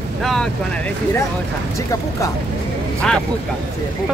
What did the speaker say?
No, con la vez Mira, chica puca. Ah, puca. Sí, puca.